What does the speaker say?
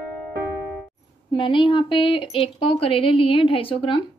मैंने यहाँ पे एक पाव करेले लिए हैं, 250 ग्राम।